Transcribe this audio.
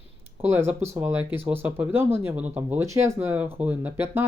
Коли я записувала якесь голосове повідомлення, воно там величезне, хвилин на 15.